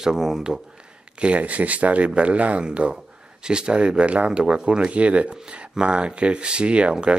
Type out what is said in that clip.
Mondo che si sta ribellando, si sta ribellando. Qualcuno chiede, ma che sia un